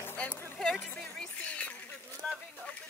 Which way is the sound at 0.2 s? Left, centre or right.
Left.